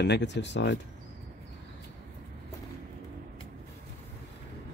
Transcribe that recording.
The negative side.